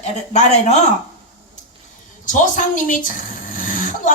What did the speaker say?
날에는 조상님이 참.